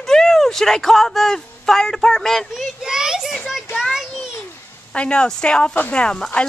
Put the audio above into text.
Do? Should I call the fire department? These dancers are dying. I know. Stay off of them. I